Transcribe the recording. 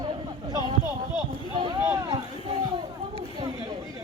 형 없어 없어.